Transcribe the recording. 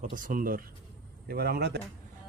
কত সুন্দর। এবার আমরা।